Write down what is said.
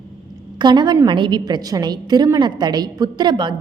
கணவன் மனைவி பிரச்சனை, திருமணத்தடை, புத்திர பாக்கியம்.